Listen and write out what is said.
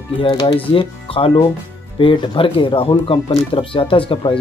की है गाइस ये, खा लो पेट भर के, राहुल कंपनी तरफ से आता है। इसका प्राइस।